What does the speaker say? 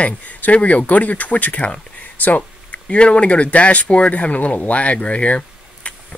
So here we go. Go to your Twitch account. So you're going to want to go to dashboard, having a little lag right here.